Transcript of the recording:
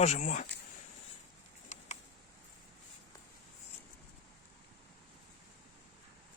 Можемо.